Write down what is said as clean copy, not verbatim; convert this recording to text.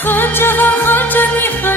和着和着你和。